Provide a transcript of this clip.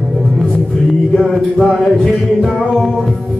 Und sie fliegen weit hinauf.